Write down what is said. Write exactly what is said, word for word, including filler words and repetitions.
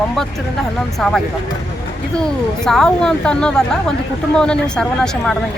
ಒಂಬತ್ತರಿಂದ ಹನ್ನೊಂದು ಸಾವಾಗಿದೆ. ಇದು ಸಾವು ಅಂತ ಅನ್ನೋದಲ್ಲ, ಒಂದು ಕುಟುಂಬವನ್ನು ನೀವು ಸರ್ವನಾಶ ಮಾಡ್ದಂಗೆ.